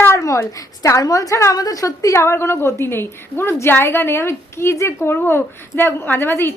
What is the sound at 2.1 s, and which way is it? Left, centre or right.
A woman's voice, left.